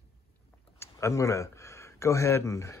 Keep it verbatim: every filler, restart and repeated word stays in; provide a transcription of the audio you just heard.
I'm gonna go ahead and